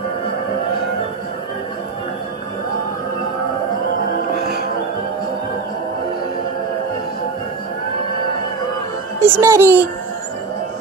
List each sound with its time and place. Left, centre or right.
9.2 s a child's voice: centre